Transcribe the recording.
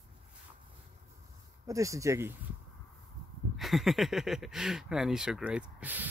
Wat is dit, Jackie? Nee, niet zo great.